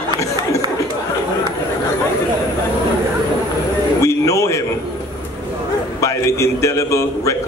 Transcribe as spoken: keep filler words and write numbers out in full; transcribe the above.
We know him by the indelible record.